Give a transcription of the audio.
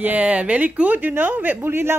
Yeah, very good, you know, Buriram.